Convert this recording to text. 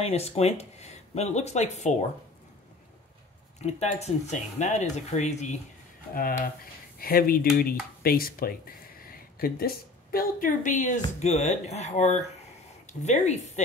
Of squint, but it looks like 4. That's insane. That is a crazy heavy-duty base plate. Could this filter be as good or very thick?